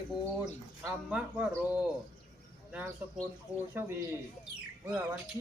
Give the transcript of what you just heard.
บูลย์ธรรมวโร นามสกุลภูชวี เมื่อวันท